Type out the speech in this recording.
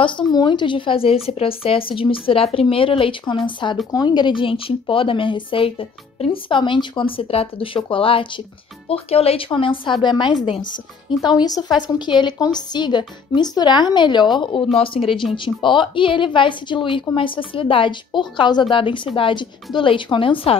Gosto muito de fazer esse processo de misturar primeiro o leite condensado com o ingrediente em pó da minha receita, principalmente quando se trata do chocolate, porque o leite condensado é mais denso. Então isso faz com que ele consiga misturar melhor o nosso ingrediente em pó e ele vai se diluir com mais facilidade por causa da densidade do leite condensado.